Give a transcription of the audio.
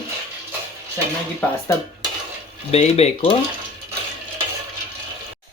ಚೆನ್ನಾಗಿ ಪಾಸ್ತಾ ಬೇಯಬೇಕು.